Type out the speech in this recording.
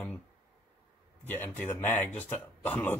Yeah, empty the mag just to unload.